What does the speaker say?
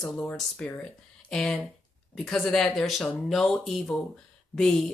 The Lord's Spirit. And because of that, there shall no evil be.